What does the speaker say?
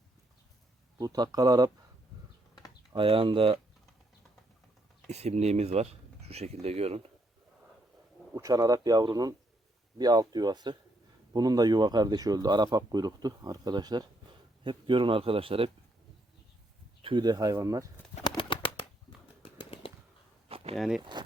Bu takkal Arap ayağında isimliğimiz var. Şu şekilde görün. Uçan Arap yavrunun bir alt yuvası. Bunun da yuva kardeşi öldü. Arap akkuyruktu arkadaşlar. Hep görün arkadaşlar. Hep tüyde hayvanlar. Yani.